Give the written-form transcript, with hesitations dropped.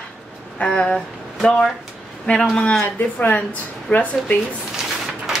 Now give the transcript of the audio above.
Door. Merong mga different recipes.